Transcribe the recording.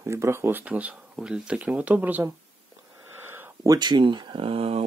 Виброхвост у нас выглядит таким вот образом. Очень